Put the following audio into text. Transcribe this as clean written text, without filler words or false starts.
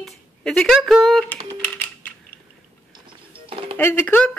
Is it koekoek? Is de koek?